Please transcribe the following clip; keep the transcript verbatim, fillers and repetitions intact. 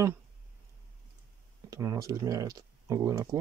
Вот он у нас измеряет углы наклона.